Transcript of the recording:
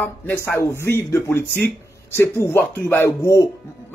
Nèg sa yo viv de politik, se pouvwa k toujou ba yo gwo.